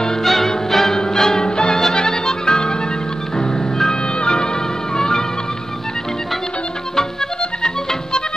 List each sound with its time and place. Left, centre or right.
0.2 s music: centre; by 2.7 s left
4.9 s music: centre